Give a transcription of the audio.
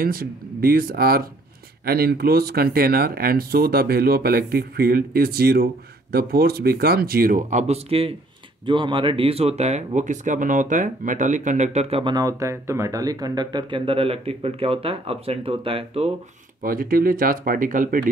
Since these are an enclosed container and so the value of electric field is zero, the force become zero. अब उसके जो हमारा डीज होता है वो किसका बना होता है, मेटालिक कंडक्टर का बना होता है। तो मेटालिक कंडक्टर के अंदर इलेक्ट्रिक फील्ड क्या होता है, एब्सेंट होता है। तो positively charge particle पे।